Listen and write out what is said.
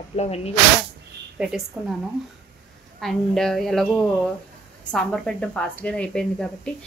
బట్టలు అవన్నీ కూడా పెట్టేసుకున్నాను. అండ్ ఎలాగో సాంబార్ పెట్టడం ఫాస్ట్గానే అయిపోయింది కాబట్టి.